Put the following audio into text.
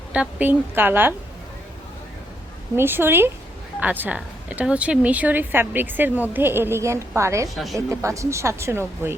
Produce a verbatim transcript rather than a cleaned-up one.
একটা pink colour, মিশরি। আচ্ছা, এটা হচ্ছে মিশরি ফ্যাব্রিক্সের মধ্যে এলিগেন্ট পাড়ের, দেখতে পাচ্ছেন সাতশো নব্বই।